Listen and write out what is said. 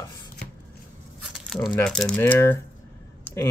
Oh, nothing there.